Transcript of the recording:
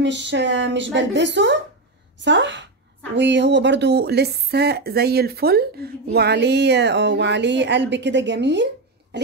مش بلبسه، صح؟ وهو برضو لسه زي الفل، وعليه قلب كده جميل.